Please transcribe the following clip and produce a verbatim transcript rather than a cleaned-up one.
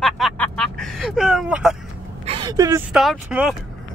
They just stopped him up.